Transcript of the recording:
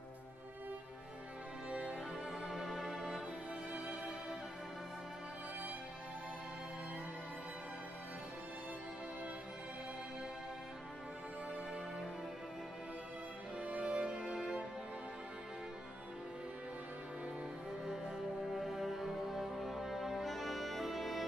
(no speech)